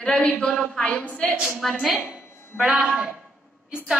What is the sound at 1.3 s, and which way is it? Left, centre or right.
A woman's voice, right.